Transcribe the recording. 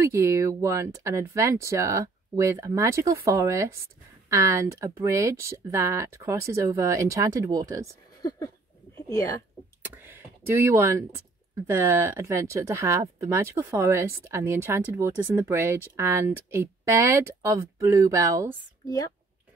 You want an adventure with a magical forest and a bridge that crosses over enchanted waters? Yeah. Do you want the adventure to have the magical forest and the enchanted waters and the bridge and a bed of bluebells? Yep.